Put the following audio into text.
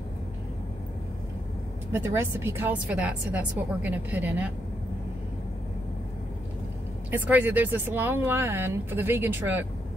But the recipe calls for that, so that's what we're going to put in it. It's crazy. There's this long line for the vegan truck.